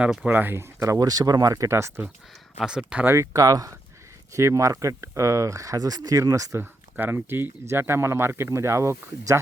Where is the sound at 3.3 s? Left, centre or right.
Right.